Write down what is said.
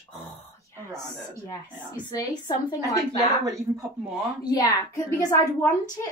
Oh, yes. Around it. Yes. Yeah. You see, something like I think yellow will even pop more. Yeah, because I'd want it.